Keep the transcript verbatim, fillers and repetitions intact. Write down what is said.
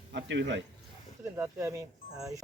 আটটি হয়। কিছুদিন রাত্রে আমি।